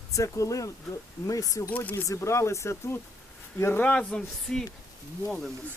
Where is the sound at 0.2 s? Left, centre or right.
Left.